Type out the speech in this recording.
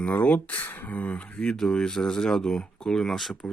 Народ, відео із розряду, коли наше.